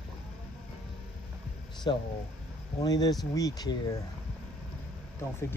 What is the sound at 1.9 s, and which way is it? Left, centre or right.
Speech, centre.